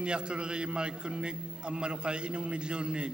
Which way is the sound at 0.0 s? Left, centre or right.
Right.